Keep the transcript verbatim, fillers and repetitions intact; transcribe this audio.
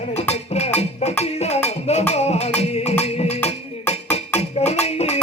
பெற்ற சச்சிதானந்தவாரி. கருணை.